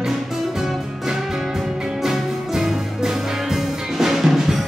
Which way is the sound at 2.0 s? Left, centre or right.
Centre.